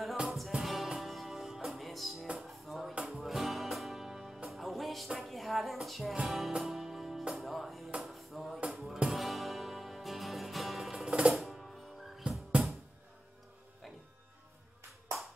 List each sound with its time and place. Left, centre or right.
0.6 s music: centre
11.1 s music: centre
11.3 s music: centre
12.2 s music: centre